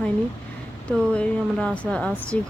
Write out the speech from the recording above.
হয়নি। তো এই আমরা আসছি।